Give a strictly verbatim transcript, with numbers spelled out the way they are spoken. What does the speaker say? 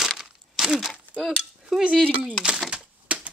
Mm. Uh, who's hitting me?